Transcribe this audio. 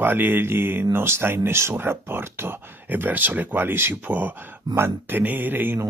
Quali egli non sta in nessun rapporto e verso le quali si può mantenere in un